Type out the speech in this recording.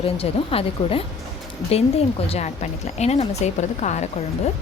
பொரிஞ்சதும் அது கூட வெந்தயம் கொஞ்சம் ஆட் பண்ணிக்கலாம். ஏன்னா நம்ம செய்ய போகிறது காரக்குழம்பு.